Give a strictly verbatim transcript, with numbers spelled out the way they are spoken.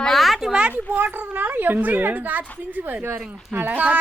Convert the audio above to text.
மாத்தி மாத்தி போடுறதுனால எப்படி ரெண்டு காய்ச்சி பிஞ்சு வரும். பாருங்க, அழகா.